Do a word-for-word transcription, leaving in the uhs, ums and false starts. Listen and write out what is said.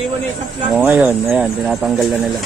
O ngayon, ayan, tinatanggal na nila.